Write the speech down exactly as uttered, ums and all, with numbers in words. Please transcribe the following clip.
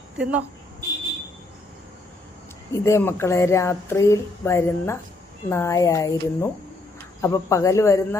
തിന്നോ. ഇതേ മക്കളെ, രാത്രിയിൽ വരുന്ന നായായിരുന്നു. അപ്പോൾ പകൽ വരുന്ന.